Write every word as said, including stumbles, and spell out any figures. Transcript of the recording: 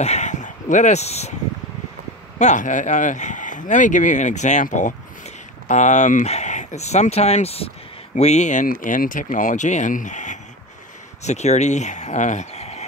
Let us, well, uh, uh, let me give you an example. Um, sometimes we in, in technology and security uh,